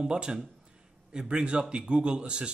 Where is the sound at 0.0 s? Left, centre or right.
Right.